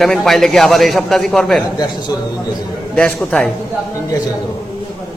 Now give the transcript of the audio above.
জামিন পাইলে কি আবার এইসব কাজই করবেন? দেশে চলে যাবো, ইন্ডিয়া চলে যাবো। দেশ কোথায়? ইন্ডিয়া চলে যাবো।